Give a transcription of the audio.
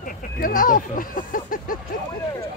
Get off!